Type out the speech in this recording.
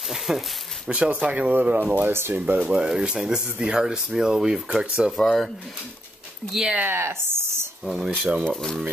Michelle's talking a little bit on the live stream, but what you're saying, this is the hardest meal we've cooked so far. Yes. Well, let me show them what we're making.